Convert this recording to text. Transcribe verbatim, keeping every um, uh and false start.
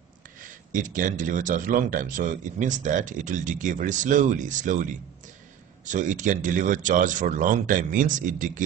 It can deliver charge for a long time. So it means that it will decay very slowly, slowly. So it can deliver charge for a long time means it decays.